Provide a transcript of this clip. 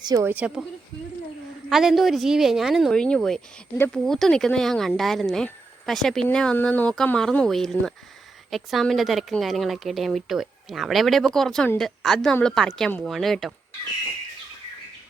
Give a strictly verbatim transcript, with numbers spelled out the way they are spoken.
ചോദിച്ചപ്പോൾ അതെന്തോ ഒരു ജീവിയാണ്, ഞാനൊന്ന് ഒഴിഞ്ഞു പോയി. ഇതിന്റെ പൂത്ത് നിൽക്കുന്നത് ഞാൻ കണ്ടായിരുന്നേ, പക്ഷെ പിന്നെ വന്ന് നോക്കാൻ മറന്നുപോയിരുന്നു. എക്സാമിന്റെ തിരക്കും കാര്യങ്ങളൊക്കെ ആയിട്ട് ഞാൻ വിട്ടുപോയി. പിന്നെ അവിടെ ഇവിടെ ഇപ്പോൾ കുറച്ചുണ്ട്, അത് നമ്മൾ പറിക്കാൻ പോവാണ് കേട്ടോ.